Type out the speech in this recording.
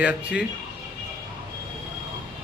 যাচ্ছি।